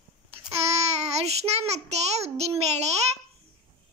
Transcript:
ಅರಿಶಿನ ಮತ್ತು ಉದ್ದಿನಬೇಳೆ.